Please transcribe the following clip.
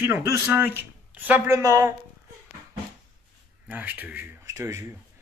File en 2,5, tout simplement. Ah, je te jure, je te jure.